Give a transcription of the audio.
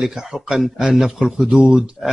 حقن نفخ الخدود.